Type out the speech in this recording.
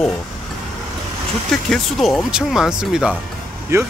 주택 개수도 엄청 많습니다. 여기.